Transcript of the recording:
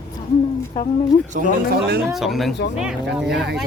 21 21 21 21 21 อาจารย์ชายาให้